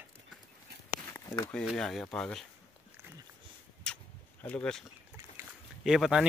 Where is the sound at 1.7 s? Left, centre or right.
Centre.